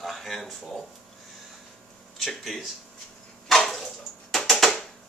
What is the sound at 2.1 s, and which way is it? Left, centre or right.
Speech, centre.